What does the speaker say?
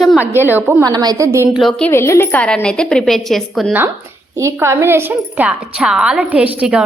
మగ్గేలోపు మనమైతే దీంట్లోకి వెల్లుల్లి కారాన్ని అయితే ప్రిపేర్ చేసుకుందాం. ఈ కాంబినేషన్ చాలా టేస్టీగా.